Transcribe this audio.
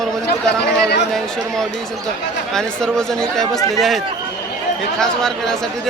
मध्ये तुकाराम माऊली, ज्ञानेश्वर माऊली, संत आणि सर्वजण हे काय बसलेले आहेत. हे खास वारकऱ्यांसाठी.